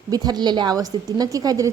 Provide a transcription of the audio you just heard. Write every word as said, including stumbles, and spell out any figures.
बिथरलेल्या अवस्थेत ती नक्की काहीतरी.